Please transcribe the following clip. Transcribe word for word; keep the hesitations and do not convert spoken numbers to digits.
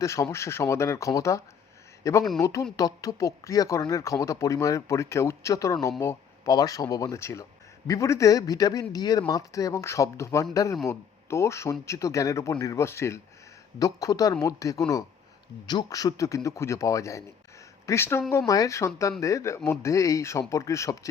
সমস্যা সমাধানের ক্ষমতা এবং নতুন তথ্য প্রক্রিয়াকরণের ক্ষমতা পরিমাণের পরীক্ষায় উচ্চতর নম্বর পাওয়ার সম্ভাবনা ছিল। বিপরীতে ভিটামিন ডি এর মাত্রা এবং শব্দভাণ্ডারের মতো সঞ্চিত জ্ঞানের উপর নির্ভরশীল দক্ষতার মধ্যে কোনো যোগসূত্র কিন্তু খুঁজে পাওয়া যায়নি। কৃষ্ণাঙ্গ মায়ের সন্তানদের মধ্যে এই সম্পর্কের সবচেয়ে।